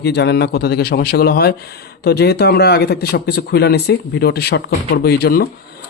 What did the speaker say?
জানেন না কোথা থেকে সমস্যাগুলো হয়। তো যেহেতু আমরা আগে থাকতে সব কিছু খুলে নিছি, ভিডিওটি শর্টকাট করবো এই জন্য।